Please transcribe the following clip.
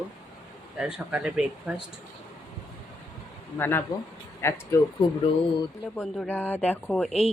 তার সকালে ব্রেকফাস্ট বানাবো। আজকেও খুব রোদ। হ্যালো বন্ধুরা, দেখো এই।